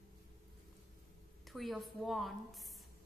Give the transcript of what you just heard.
Three of Wands.